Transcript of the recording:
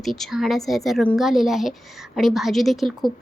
किती छान असा याचा रंग आलेला आहे आणि भाजी देखील खूप.